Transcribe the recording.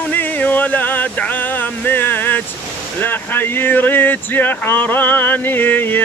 ولد عمك، لا حيرك يا حراني.